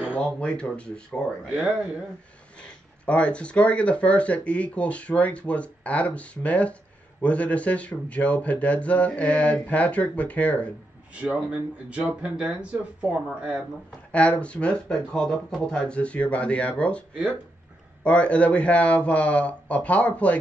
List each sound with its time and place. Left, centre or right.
0.4 s speech: centre
3.1 s speech: centre
11.1 s speech: centre
13.8 s speech: centre
18.0 s speech: centre